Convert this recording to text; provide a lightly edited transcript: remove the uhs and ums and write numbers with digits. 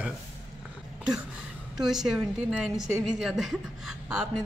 279 से भी ज़्यादा आपने।